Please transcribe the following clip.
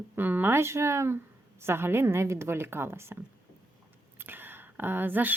Майже взагалі не відволікалася.